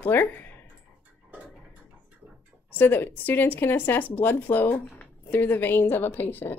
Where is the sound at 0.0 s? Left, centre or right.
Left.